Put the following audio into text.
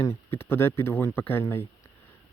Підпаде під вогонь пекельний.